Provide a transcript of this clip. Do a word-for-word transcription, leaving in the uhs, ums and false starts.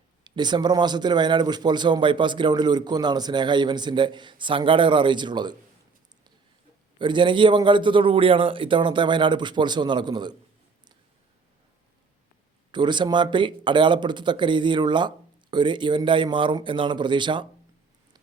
December മാസത്തിൽ Wayanad പുഷ്പോത്സവം bypass ഗ്രൗണ്ടിൽ ഒരുക്കുമെന്നാണ് സ്നേഹ ഇവൻസിന്റെ സംഘാടകർ അറിയിച്ചിട്ടുള്ളത്. ഒരു ജനകീയ പങ്കാളിത്തത്തോടു കൂടിയാണ് ഇത്തവണത്തെ വയനാട് പുഷ്പോത്സവം നടക്കുന്നത്. ടൂറിസം മാപ്പിൽ അടയാളപ്പെടുത്തത്തക്ക രീതിയിലുള്ള ഒരു ഇവന്റായി മാറും എന്നാണ് പ്രതീക്ഷ.